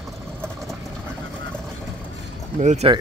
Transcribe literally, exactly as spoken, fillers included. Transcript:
Military.